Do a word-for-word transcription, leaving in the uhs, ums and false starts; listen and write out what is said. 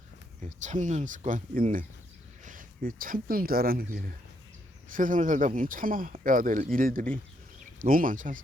예, 참는 습관, 인내. 이 참는다라는 게 세상을 살다 보면 참아야 될 일들이 너무 많지 않습니까?